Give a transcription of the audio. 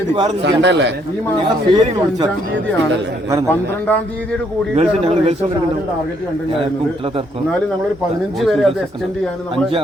Sunday അല്ലേ? ഈ മാസം 5-ാം തീയതിയാണ്. 12-ാം തീയതിയോട് കൂടി ടാർഗറ്റ് കണ്ടിട്ടുണ്ടായിരുന്നത്. എന്നാലും നമ്മളൊരു 15 വരെ അത് എക്സ്റ്റെൻഡ് ചെയ്യാൻ നമ്മൾ.